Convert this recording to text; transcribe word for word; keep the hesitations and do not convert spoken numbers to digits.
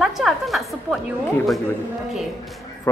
Belajar kan nak support you. Okay, bagi bagi. Okay.